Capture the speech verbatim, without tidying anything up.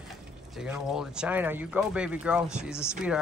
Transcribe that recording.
Taking a hold of China. You go, baby girl. She's a sweetheart.